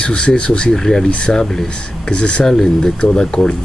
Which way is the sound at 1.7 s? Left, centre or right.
Left.